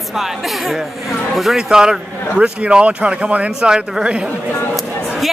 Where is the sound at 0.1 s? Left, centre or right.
Centre.